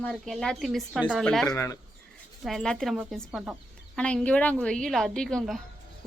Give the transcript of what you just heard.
இருக்கு. எல்லாத்தையும் மிஸ் பண்ணுறோம்ல. பண்றேன் நான். எல்லாத்தையும் ரொம்ப மிஸ் பண்ணுறோம். ஆனால் இங்கே விட அங்கே வெயில் அதிகங்க.